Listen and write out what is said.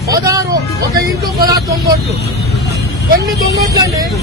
16, ఒక ఇంట్లో 16 దొంగోట్లు. కొన్ని దొంగోట్లు అండి.